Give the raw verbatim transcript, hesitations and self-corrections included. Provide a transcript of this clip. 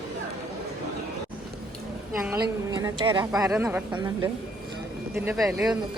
ഞങ്ങളിങ്ങനെ തേരാപാര നടക്കുന്നുണ്ട്. ഇതിന്റെ വിലയൊന്നും.